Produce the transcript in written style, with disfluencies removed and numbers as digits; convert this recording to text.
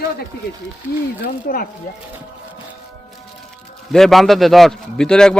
দেখতে গেছি কি যন্ত্রণা। দে বান্দা দে, ধর ভিতরে এক।